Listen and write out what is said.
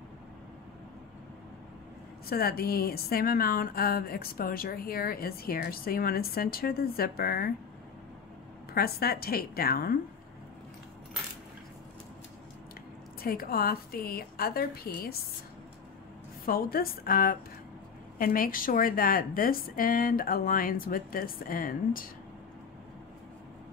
so that the same amount of exposure here is here. So you want to center the zipper, press that tape down, take off the other piece, fold this up, and make sure that this end aligns with this end.